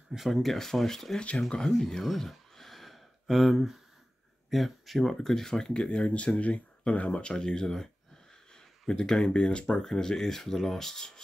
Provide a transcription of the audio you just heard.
If I can get a 5-star... Actually, I haven't got Odin yet either. Yeah, she might be good if I can get the Odin synergy. I don't know how much I'd use her though. With the game being as broken as it is for the last